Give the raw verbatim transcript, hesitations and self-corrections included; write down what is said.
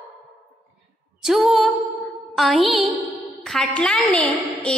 જુઓ, અહીં ખાટલાને.